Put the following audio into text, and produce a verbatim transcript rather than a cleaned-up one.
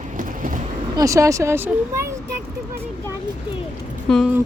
আসো আসো আসো। মোবাইল থাকতে পারে গাড়িতে। হুম।